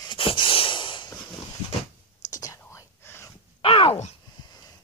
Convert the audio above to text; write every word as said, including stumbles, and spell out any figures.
Get out of the way. Ow!